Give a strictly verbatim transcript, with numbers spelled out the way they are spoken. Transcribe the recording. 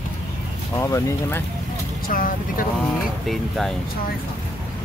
อ๋อแบบนี้ใช่ไหม ใช่เป็นตีนไก่แบบนี้ ตีนไก่ ใช่ค่ะ